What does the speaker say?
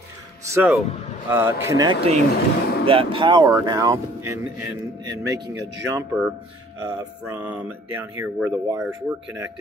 So connecting that power now and making a jumper from down here where the wires were connected.